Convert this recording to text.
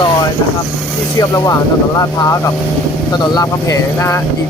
ซอยนะครับ ที่เชื่อมระหว่างถนนลาดพร้าวกับถนนรามคำแหงนะฮะอีก